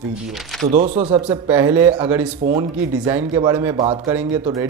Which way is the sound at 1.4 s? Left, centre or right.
Centre.